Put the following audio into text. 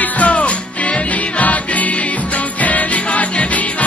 Que viva Cristo, que viva, que viva.